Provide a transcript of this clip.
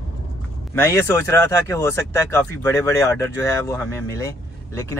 मैं ये सोच रहा था कि हो सकता है काफ़ी बड़े बड़े ऑर्डर जो है वो हमें मिलें, लेकिन।